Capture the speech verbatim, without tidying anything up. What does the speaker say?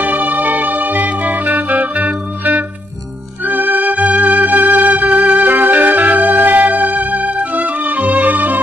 (no speech)